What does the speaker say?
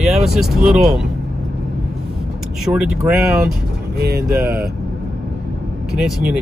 Yeah, it was just a little shorted to ground and condensing unit.